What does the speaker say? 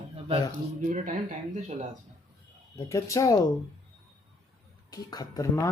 Time time দিয়ে চলে আসবে। দেখেছ কি খতরনাক।